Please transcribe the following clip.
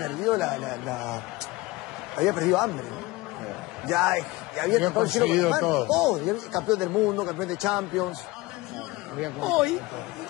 Perdido había perdido hambre, ¿no? Ya había tocado el cielo con las manos, todo. Campeón del mundo, campeón de Champions. Hoy.